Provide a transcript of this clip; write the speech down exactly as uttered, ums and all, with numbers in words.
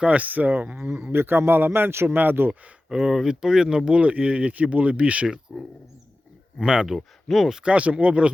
Якась, е, м, яка мала менше меду, е, відповідно, були і які були більше меду. Ну, скажімо, образно.